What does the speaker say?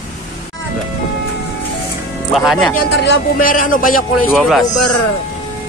Bahannya. Ntar di lampu merah no banyak polisi 12. YouTuber.